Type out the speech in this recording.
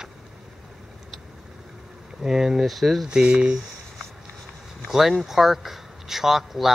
And this is the Glenpark Chalk